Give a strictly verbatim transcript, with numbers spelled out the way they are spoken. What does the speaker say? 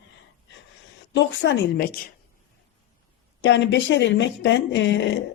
doksan ilmek. Yani beşer ilmek ben e,